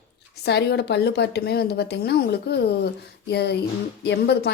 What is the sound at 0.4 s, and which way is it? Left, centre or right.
A woman's voice, left.